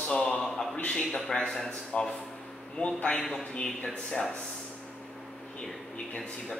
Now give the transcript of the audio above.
Also appreciate the presence of multinucleated cells. Here, you can see the